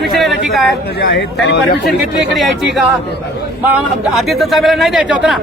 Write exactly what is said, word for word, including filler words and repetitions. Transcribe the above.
Permission आहे त्याची काय? त्यांनी परमिशन घेतली इकडे यायची का? मग आदित्य साहेबांना नाही द्यायचं होतं ना.